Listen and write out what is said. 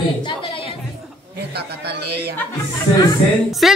Esta Cataleya. 60.